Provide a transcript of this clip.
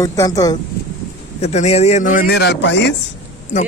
Tanto que tenía días de no venir al país. No.